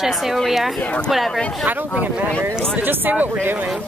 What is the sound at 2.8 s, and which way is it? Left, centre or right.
Speech, right.